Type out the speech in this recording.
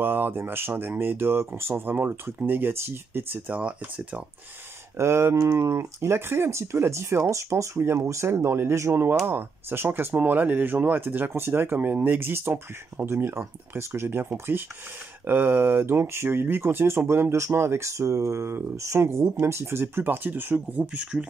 Des machins, des médocs, on sent vraiment le truc négatif, etc., etc. Il a créé un petit peu la différence, je pense, William Roussel, dans les Légions Noires, sachant qu'à ce moment-là, les Légions Noires étaient déjà considérées comme n'existant plus, en 2001, d'après ce que j'ai bien compris. Donc, lui continue son bonhomme de chemin avec son groupe, même s'il faisait plus partie de ce groupuscule.